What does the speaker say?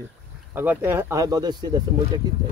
Agora tem ao redor dessa moita aqui tem.